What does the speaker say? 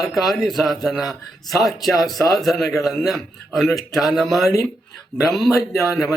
ಕಾರ್ಯ ಸಾಧನ, ಸಾಕ್ಷಾತ್ ಸಾಧನಗಳನ್ನು ಅನುಷ್ಠಾನ ಮಾಡಿ ಬ್ರಹ್ಮಜ್ಞಾನವನ್ನು.